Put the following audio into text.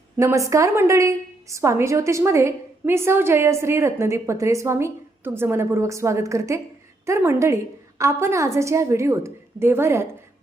नमस्कार मंडळी, स्वामी ज्योतिषमध्ये मी सौ जयश्री रत्नदीप पत्रे स्वामी तुमचं मनपूर्वक स्वागत करते. तर मंडळी, आपण आजच्या व्हिडिओत देवाऱ्यात.